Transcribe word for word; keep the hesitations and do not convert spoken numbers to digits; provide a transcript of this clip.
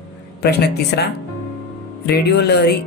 प्रश्न तिसरा, रेडिओ लहरी.